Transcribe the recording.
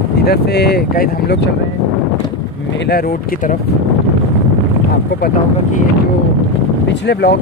इधर से गाइस हम लोग चल रहे हैं मेला रोड की तरफ। आपको पता होगा कि ये जो पिछले ब्लॉग।